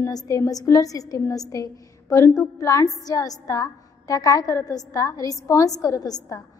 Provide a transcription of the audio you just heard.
नसते, muscular system नसते, परंतु प्लांट्स ज्या असतात त्या काय करत असता? रिस्पॉन्स करत असता.